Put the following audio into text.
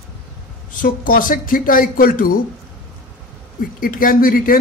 So cosec theta equal to, it can be written